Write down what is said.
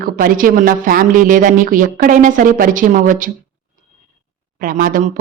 పరిచయం ఉన్న ఫ్యామిలీ లేదా నీకు ఎక్కడైనా సరే పరిచయం అవ్వచ్చు. ప్రమాదం.